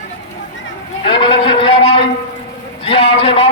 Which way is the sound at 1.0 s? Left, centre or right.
Left.